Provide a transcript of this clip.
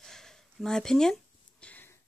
in my opinion.